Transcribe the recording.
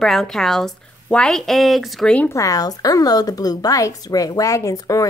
Brown cows, white eggs, green plows, unload the blue bikes, red wagons, orange.